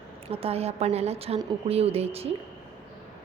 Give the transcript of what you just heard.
आता या पाण्याला छान उकळी येऊ द्यायची.